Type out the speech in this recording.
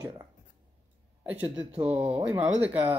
E ci ha detto: "Oi, ma vedi che